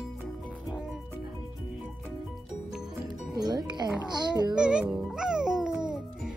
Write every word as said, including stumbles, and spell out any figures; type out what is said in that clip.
Look at you.